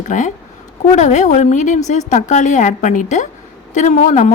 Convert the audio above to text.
கூடவே ஒரு medium size தக்காளியை ஆட் பண்ணிவிட்டு திரும்பவும் நம்ம